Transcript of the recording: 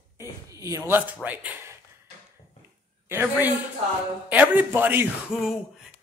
You know, left, right. Everybody who